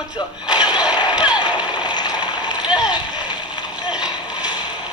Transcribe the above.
Gut so.